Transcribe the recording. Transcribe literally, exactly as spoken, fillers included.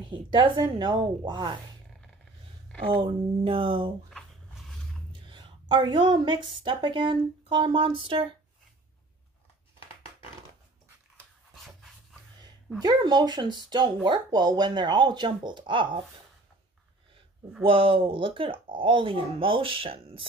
He doesn't know why. Oh no. Are you all mixed up again, Car Monster? Your emotions don't work well when they're all jumbled up. Whoa, look at all the emotions.